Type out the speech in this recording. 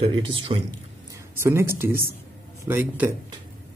It is showing. So next is like that.